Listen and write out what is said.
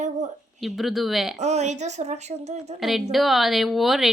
ಇಬ್ರದುವೆ. ಇದು ಸುರಕ್ಷಂದು, ಇದು. ರೆಡ್ಡು ಅದೇ ಓ.